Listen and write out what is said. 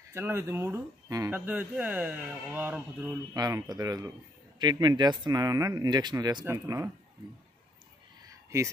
చిన్నవి అయితే 3, పెద్దవి అయితే ఒక వారం 10 రోజులు. వారం 10 రోజులు. ట్రీట్మెంట్ చేస్తున్నావా? ఇంజక్షన్ చేసుకుంటున్నావా? He.